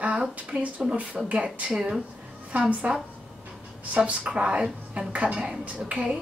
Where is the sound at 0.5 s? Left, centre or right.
Right.